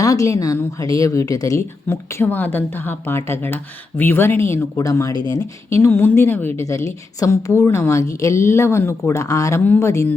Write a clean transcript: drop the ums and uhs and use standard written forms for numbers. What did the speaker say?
ಈಗಾಗಲೇ ನಾನು ಹಳೆಯ ವಿಡಿಯೋದಲ್ಲಿ ಮುಖ್ಯವಾದಂತಹ ಪಾಠಗಳ ವಿವರಣೆಯನ್ನು ಕೂಡ ಮಾಡಿದ್ದೇನೆ. ಇನ್ನು ಮುಂದಿನ ವಿಡಿಯೋದಲ್ಲಿ ಸಂಪೂರ್ಣವಾಗಿ ಎಲ್ಲವನ್ನು ಕೂಡ ಆರಂಭದಿಂದ.